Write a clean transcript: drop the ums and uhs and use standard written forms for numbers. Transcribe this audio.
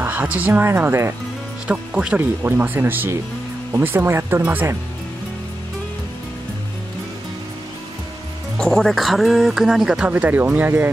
8時前なので人っ子一人おりませぬし、お店もやっておりません。ここで軽く何か食べたりお土産。